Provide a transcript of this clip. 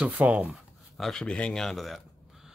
Of foam. I'll actually be hanging on to that.